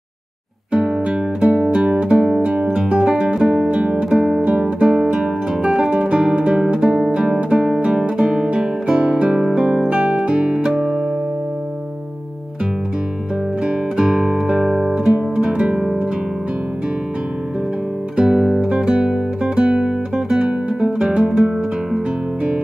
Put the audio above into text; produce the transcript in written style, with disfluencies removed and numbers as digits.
(no speech)